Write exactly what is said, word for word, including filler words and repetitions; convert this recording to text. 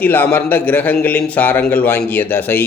அமர்ந்த கிரகங்களின் சாரங்கள் வாங்கிய தசை.